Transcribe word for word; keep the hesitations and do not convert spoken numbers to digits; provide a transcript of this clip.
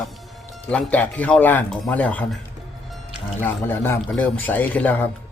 หลังจากที่เฮาล้างออกมาแล้วครับ อ่าล้างมาแล้วน้ำก็เริ่มใสขึ้นแล้วครับ